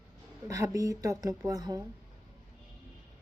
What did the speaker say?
ভাবি তত নোপোৱা হওঁ।